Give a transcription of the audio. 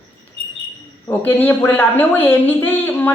ওকে নিয়ে পড়ে লাভ নেই, ও এমনিতেই।